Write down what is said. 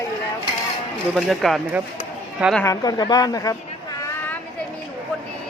อยู่แล้วค่ะ ดูบรรยากาศนะครับทานอาหารก่อนกลับบ้านนะครับ นะคะไม่ใช่มีหนูคนเดี